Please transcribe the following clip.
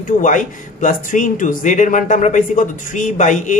Into y plus three into z এর মানটা আমরা পাইছি কত? Three by A.